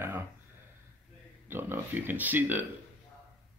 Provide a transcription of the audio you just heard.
Now, don't know if you can see the